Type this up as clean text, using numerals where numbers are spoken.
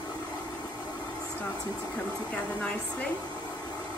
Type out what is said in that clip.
Starting to come together nicely.